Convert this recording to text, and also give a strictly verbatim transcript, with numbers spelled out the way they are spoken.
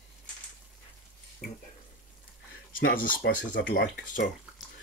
It's not as spicy as I'd like, so.